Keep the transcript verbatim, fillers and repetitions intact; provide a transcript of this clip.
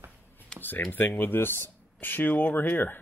Same thing with this shoe over here.